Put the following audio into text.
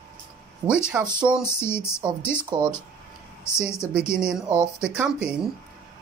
Which have sown seeds of discord since the beginning of the campaign.